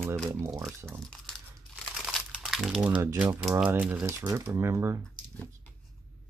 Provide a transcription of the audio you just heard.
A little bit more, so we're going to jump right into this rip. Remember,